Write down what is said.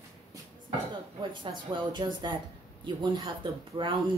This method works as well, just that you won't have the brown